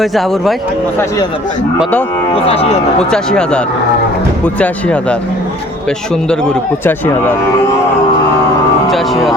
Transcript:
হয়েছে হাবুর ভাই? কত? 85,000। 85,000। বেশ সুন্দর গরু, 85,000, 85,000।